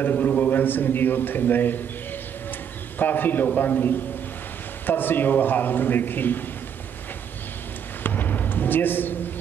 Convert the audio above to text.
گرو گوبند سنگھ جی اوتھے گئے، کافی لوکاں دی ترس یوگ حالت دیکھی۔ جس